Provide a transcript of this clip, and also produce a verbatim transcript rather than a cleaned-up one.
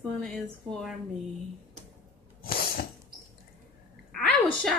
One is for me. I was shocked.